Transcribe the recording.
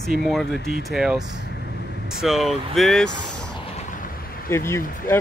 See more of the details. So this, if you've